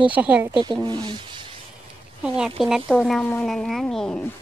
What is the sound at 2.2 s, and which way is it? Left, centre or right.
Speech, centre.